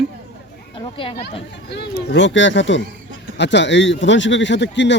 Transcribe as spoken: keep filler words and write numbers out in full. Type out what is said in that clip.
রোকেয়া খাতুন। রোকেয়া খাতুন। আচ্ছা, এই প্রধান শিক্ষকের সাথে কি নাম?